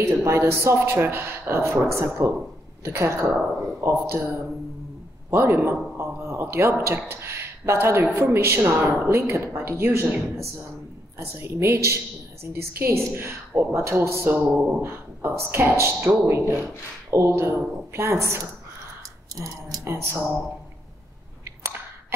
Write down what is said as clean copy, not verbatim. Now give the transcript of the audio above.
By the software, for example, the calc of the volume of the object, but other information are linked by the user as an image, as in this case, but also a sketch, drawing, all the plans, and so on.